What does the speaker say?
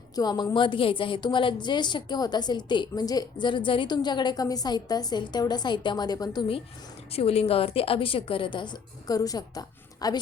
किंवा मग मध घ्यायचं आहे. तुम्हाला जे शक्य होत असेल ते, म्हणजे जरी तुमच्याकडे कमी साहित्य असेल तेवढ्या साहित्यामध्ये पण तुम्ही शिवलिंगावरती अभिषेक करू शकता.